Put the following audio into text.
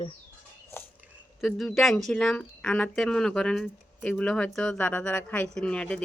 তো দুইটা আনছিলাম, আনাতে মনে করেন এগুলো হয়তো যারা যারা খাইছেন নেটে।